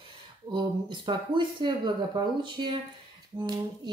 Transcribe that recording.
Спокойствие, благополучие.